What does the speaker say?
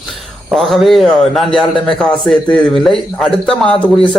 ஆகவே நான் யாரிடமே காசு ஏற்று எதுவும் இல்லை. அடுத்த மாதத்துக்குரிய.